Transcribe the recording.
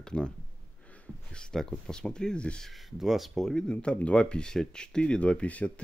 Окна. Если так вот посмотреть, здесь 2,5, ну там 2,54, 2,53.